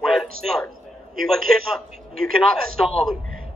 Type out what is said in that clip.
When it starts. You cannot stall.